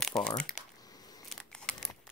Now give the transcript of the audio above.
Far.